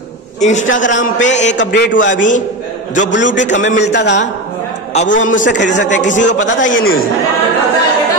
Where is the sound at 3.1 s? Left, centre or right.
Left.